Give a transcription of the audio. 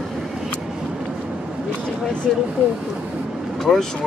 Este vai ser o ponto. Pois.